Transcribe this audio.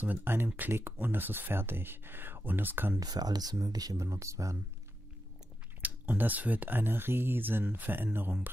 Mit einem Klick und es ist fertig. Und es kann für alles Mögliche benutzt werden. Und das wird eine riesen Veränderung bringen.